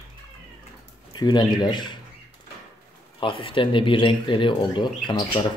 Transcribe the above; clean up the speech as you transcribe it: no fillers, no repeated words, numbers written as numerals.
Tüylendiler. Hafiften de bir renkleri oldu. Kanatları.